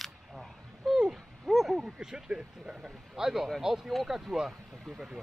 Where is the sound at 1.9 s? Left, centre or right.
Centre.